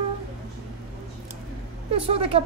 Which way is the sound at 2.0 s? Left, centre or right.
Centre.